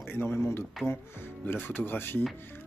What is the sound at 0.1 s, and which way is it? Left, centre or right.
Speech, left.